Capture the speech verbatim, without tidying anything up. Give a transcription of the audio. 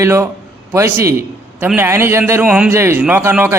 લો. પછી તમને આની જ અંદર હું સમજાવીશ નોખા નોખા.